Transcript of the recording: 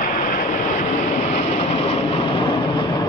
(no speech)